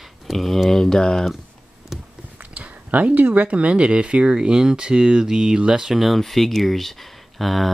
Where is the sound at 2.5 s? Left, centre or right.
Right.